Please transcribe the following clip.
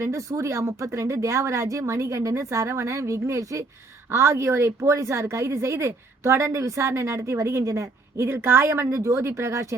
2, சூர்யா 32, தேவராஜ், மணிகண்டன், சரவணன், விக்னேஷ் ஆகியோரை போலீசார் கைது செய்து தொடர்ந்து விசாரணை நடத்தி வருகின்றனர். இதில் காயமடைந்த ஜோதி பிரகாஷ்.